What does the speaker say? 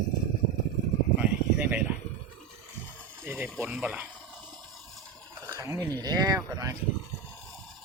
ไม่เฮ็ดจั่งใดล่ะ ได้ผลบ่ล่ะ ก็ขังอยู่นี่แล้ว ก็ว่าจั่งซี้